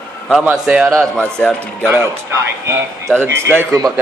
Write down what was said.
ها مال سيارات، مال سيارة الجراج. 3 dislike وبقي.